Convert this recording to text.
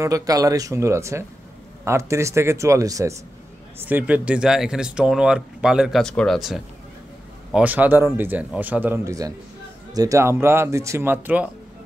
ওটা কালারই সুন্দর আছে। 38 থেকে 44 সাইজ। স্লিপের ডিজাইন, এখানে স্টোন ওয়ার্ক, পালের কাজ করা আছে। অসাধারণ ডিজাইন, অসাধারণ ডিজাইন, যেটা আমরা দিচ্ছি মাত্র।